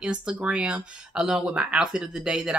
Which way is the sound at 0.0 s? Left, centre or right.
Centre.